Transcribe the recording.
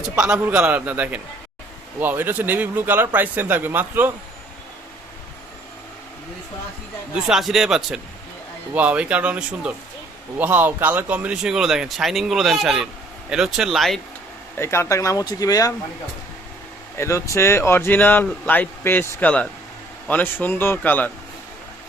হচ্ছে পানাফুল কালার আপনার দেখেন। ওয়াও, এটা হচ্ছে navy blue colour, price same থাকবে মাত্র 280 টাকায় পাচ্ছেন। ওয়াও, এই কালারটা অনেক সুন্দর। Wow, colour combination গুলো দেখেন, শাইনিং গুলো দেখেন শাড়ির। এটা হচ্ছে লাইট, এই কালারটার নাম হচ্ছে কি ভাইয়া? এটা হচ্ছে original light paste colour, অনেক সুন্দর কালার।